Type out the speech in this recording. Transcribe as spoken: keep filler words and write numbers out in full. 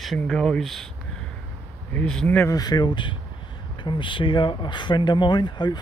Guys, is Netherfield. Come see a, a friend of mine, hopefully.